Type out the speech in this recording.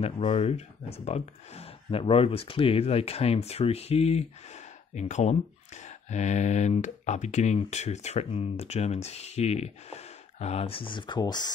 That road, there's a bug, and that road was cleared. They came through here in column and are beginning to threaten the Germans here. This is, of course,